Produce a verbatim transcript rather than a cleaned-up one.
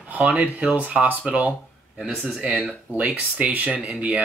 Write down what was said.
Haunted Hills Hospital, and this is in Lake Station, Indiana.